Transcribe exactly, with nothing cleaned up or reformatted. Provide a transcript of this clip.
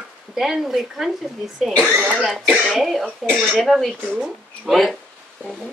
Then we consciously think, you know, that today, okay, whatever we do, Мы Mhm.